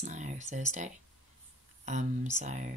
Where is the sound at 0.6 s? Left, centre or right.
Centre.